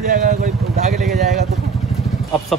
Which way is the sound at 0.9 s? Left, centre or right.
Centre.